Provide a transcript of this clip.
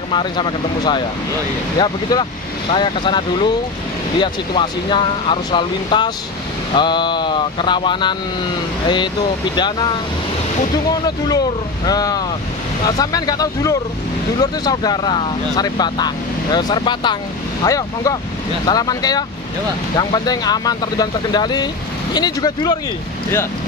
Kemarin sama ketemu saya. Oh iya. Ya begitulah, saya ke sana dulu, lihat situasinya, arus lalu lintas, kerawanan itu pidana. Kudu ngono dulur. Sampean nggak tahu dulur. Dulur itu saudara, saribatang. Saribatang. Ayo monggo. Ya. Salaman ke ya. Ya, Pak. Yang penting aman, tertib dan terkendali. Ini juga dulur iki. Ya.